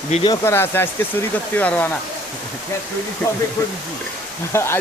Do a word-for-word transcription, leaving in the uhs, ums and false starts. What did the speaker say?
Video করা আছে, আজকে চুরি করতে পারবা না। চুরি কবে করেছি?